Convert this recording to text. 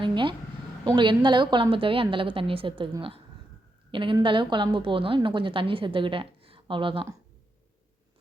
நீங்கள் உங்களுக்கு எந்த அளவுக்கு குழம்பு தேவையோ அந்த அளவுக்கு தண்ணி சேர்த்துக்குங்க. எனக்கு இந்த அளவுக்கு குழம்பு போதும். இன்னும் கொஞ்சம் தண்ணி சேர்த்துக்கிட்டேன், அவ்வளோதான்.